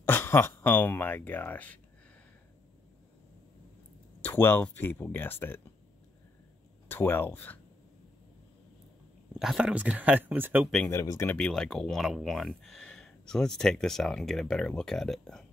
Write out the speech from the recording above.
Oh my gosh. 12 people guessed it. 12. I thought it was gonna, I was hoping that it was gonna be like a 1 of 1. So let's take this out and get a better look at it.